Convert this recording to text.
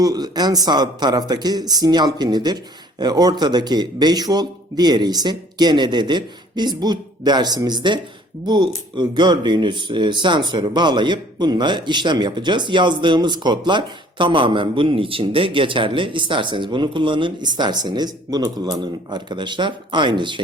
En sağ taraftaki sinyal pinidir. Ortadaki 5 volt, diğeri ise GND'dir. Biz bu dersimizde bu gördüğünüz sensörü bağlayıp bununla işlem yapacağız. Yazdığımız kodlar tamamen bunun içinde geçerli. İsterseniz bunu kullanın, isterseniz bunu kullanın arkadaşlar. Aynı şey.